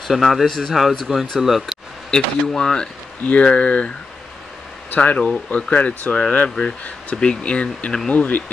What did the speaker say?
So now this is how it's going to look. If you want your title or credits or whatever to be in a movie,